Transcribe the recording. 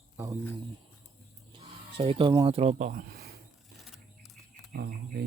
Dahon yan. So ito mga tropa. Okay.